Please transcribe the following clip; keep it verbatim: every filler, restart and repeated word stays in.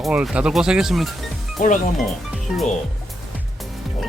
오늘 다들 고생했습니다. 올라가면 술로.